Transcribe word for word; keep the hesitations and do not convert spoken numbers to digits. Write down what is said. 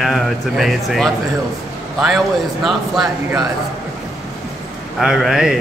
Oh, it's amazing. Yes, lots of hills. Iowa is not flat, you guys. All right.